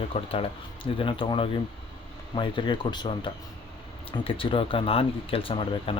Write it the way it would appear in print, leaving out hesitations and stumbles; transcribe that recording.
ಕೊಡ್ತಾಳೆ, ಇದನ್ನು ತೊಗೊಂಡೋಗಿ ಮೈತ್ರಿಗೆ ಕೊಡಿಸು ಅಂತ. ಅದಕ್ಕೆ ಚಿರು ಅಕ್ಕ, ನಾನು ಈ ಕೆಲಸ ಮಾಡಬೇಕಾ?